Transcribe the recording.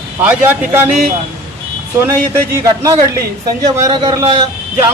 आज या ठिकाणी सोने इथे जी घटना घडली, संजय वैरागरला जे.